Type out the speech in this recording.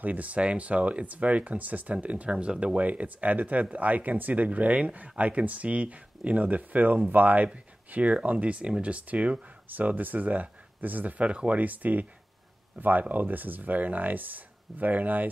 The same, so it's very consistent in terms of the way it's edited. I can see the grain, I can see, you know, the film vibe here on these images too. So this is the Fer Juaristi vibe. Oh, this is very nice, very nice.